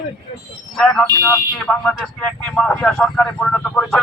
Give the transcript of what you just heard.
শেখ হাসিনা আজকে বাংলাদেশকে একটি মাফিয়া সরকারে পরিণত করেছিল।